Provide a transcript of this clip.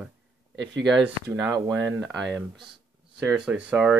If you guys do not win, I am seriously sorry.